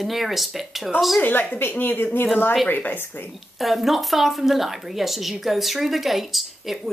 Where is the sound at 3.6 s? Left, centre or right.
Centre.